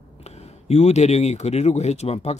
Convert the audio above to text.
유 대령이 그러려고 했지만 박